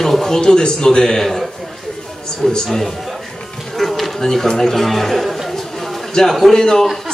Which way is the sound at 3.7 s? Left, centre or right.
Centre.